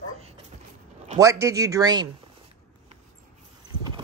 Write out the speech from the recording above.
What did you dream?